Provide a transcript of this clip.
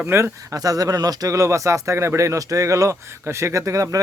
আপনার charger fan নষ্ট হয়ে গেলো বা চার্জ থাকে না, ব্যাটারি নষ্ট হয়ে গেলো, কারণ সেক্ষেত্রে কিন্তু আপনারা।